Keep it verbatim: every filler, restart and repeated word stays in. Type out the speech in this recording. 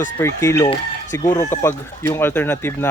Per kilo. Siguro kapag yung alternative na.